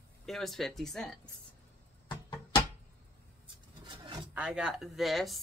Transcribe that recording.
It was 50 cents. I got this.